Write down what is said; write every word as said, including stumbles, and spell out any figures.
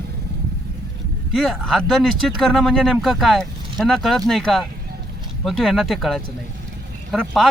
की हद्द निश्चित करणं म्हणजे नेमकं काय यांना कळत नाही का? परंतु यांना ते कळायचं नाही, कारण पाच.